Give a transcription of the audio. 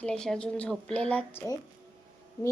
अजून झोपलेलाच आहे. मी.